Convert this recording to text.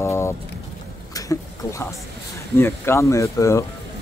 Класс. Не, Канны это.